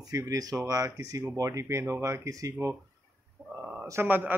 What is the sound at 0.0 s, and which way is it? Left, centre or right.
Speech, right.